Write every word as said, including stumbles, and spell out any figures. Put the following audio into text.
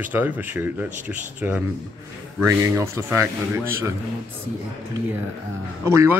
Just overshoot. That's just um, ringing off the fact that it's. Uh, Why I cannot see a clear uh, oh, well, you.